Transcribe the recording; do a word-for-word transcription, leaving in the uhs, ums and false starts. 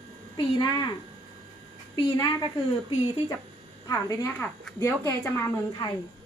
ปีหน้า ปีหน้าก็คือปีที่จะผ่านไปเนี้ยค่ะ เดี๋ยวแกจะมาเมืองไทย